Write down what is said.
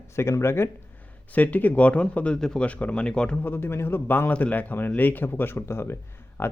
Second bracket, সেটটিকে গঠন পদ্ধতিতে প্রকাশ করো, মানে গঠন পদ্ধতি মানে হলো বাংলাতে লেখা, মানে লেখা প্রকাশ করতে হবে। আর